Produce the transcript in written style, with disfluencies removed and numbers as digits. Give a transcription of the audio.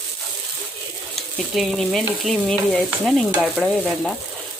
இட்லி இனிமேல் இட்லி மீதி ஆயிடுச்சுன்னா நீங்கள் பயப்படவே வேண்டாம்.